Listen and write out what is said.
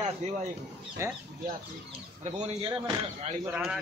देवा एक है। अरे वो नहीं कह रहा मैं गाड़ी में।